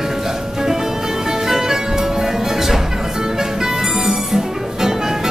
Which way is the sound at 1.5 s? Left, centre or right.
Centre.